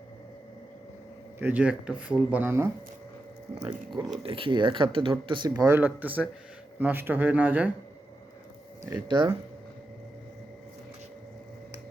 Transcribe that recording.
এই যে একটা ফুল বানানো, অনেকগুলো দেখি এক হাতে ধরতেছি, ভয় লাগতেছে নষ্ট হয়ে না যায়। এটা।